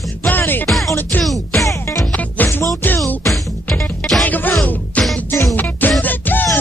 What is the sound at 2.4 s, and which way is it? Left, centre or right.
Music, left.